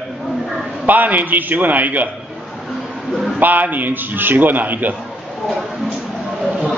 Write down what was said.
八年级学过哪一个？八年级学过哪一个？